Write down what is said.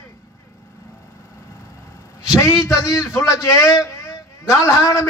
شهيد عزيز ڦل جي ڳالهائڻ.